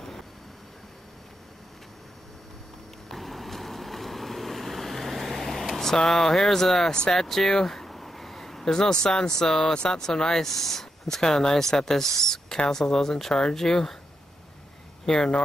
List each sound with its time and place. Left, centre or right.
3.1 s vehicle: centre
6.0 s speech: centre
7.6 s a sound: centre
8.6 s speech: left
15.0 s speech: left